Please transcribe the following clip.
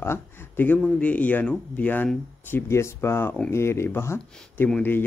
Degimingde iano bian chief guest-ba ong·e re·baha. Degimingde.